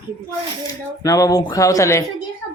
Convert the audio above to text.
না বাবু, খাও তাহলে।